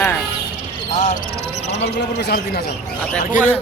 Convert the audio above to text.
হ্যাঁ। আর নর্মালগুলো পড়বে 3500। আচ্ছা। আর